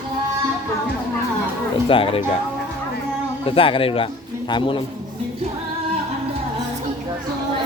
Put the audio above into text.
จ้าๆ ก็ได้ลูกหล่ะ จ้าๆ ก็ได้ลูกหล่ะ ถามหมู่นำ